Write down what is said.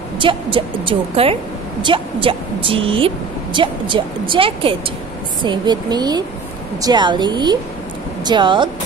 J, J, joker, J, J, jeep, J, J, jacket. Say with me, jelly, jug.